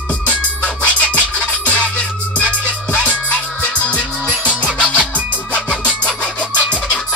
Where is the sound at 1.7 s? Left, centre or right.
Left.